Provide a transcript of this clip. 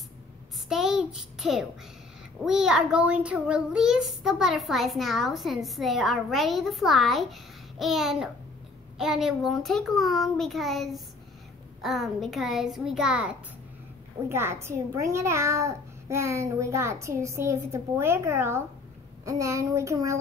Stage 2. We are going to release the butterflies now since they are ready to fly, and it won't take long because we got to bring it out, then we got to see if it's a boy or girl, and then we can